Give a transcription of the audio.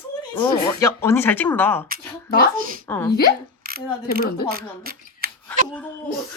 오, 야, 언니 잘 찍는다. 나? 어. 이게? 얘나 내 대부른데? 봐주면 안 돼? 도도.